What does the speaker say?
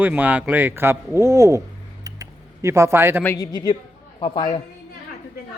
วยมากเลยครับโอ้ มีผ้าไฟทำไมยิบยิบยิบผ้าไฟอะ เนี่ยค่ะจุดเด่น